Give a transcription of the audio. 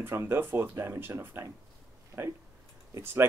From the fourth dimension of time, right? It's like